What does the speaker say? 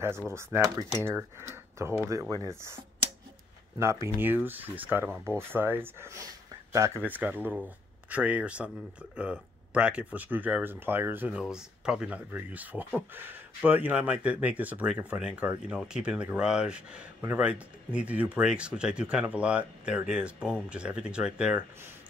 Has a little snap retainer to hold it when it's not being used. It's got them on both sides. Back of it's got a little tray or something, bracket for screwdrivers and pliers. Who knows? Probably not very useful. But, you know, I might make this a brake and front end cart, you know, keep it in the garage. Whenever I need to do brakes, which I do kind of a lot, there it is. Boom, just everything's right there.